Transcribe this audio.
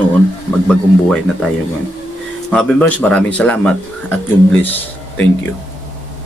Magbagong buhay na tayo ngayon. Mga members, maraming salamat at God bless. Thank you.